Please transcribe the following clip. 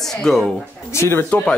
Go. Het ziet er weer top uit.